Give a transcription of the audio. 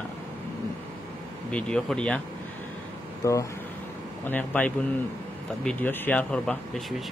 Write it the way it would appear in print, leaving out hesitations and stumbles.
Video করিয়া। তো অনেক ভাই বোন ভিডিও শেয়ার করবা বেশি বেশি।